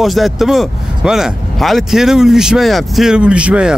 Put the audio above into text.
Boshida aytdim-ku, mana hali terib ulgurishmayapti, terib ulgurishmayapti.